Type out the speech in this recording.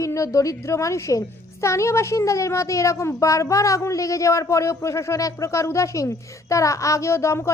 বিভিন্ন দরিদ্র মানুষের। স্থানীয় বাসিন্দাদের মতে, এরকম বারবার আগুন লেগে যাওয়ার পরেও প্রশাসন এক প্রকার উদাসীন। তারা আগেও দমকল।